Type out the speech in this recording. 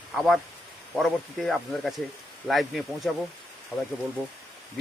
আবার পরবর্তীতে আপনাদের কাছে লাইভ নিয়ে পৌঁছাবো। সবাইকে বলবো।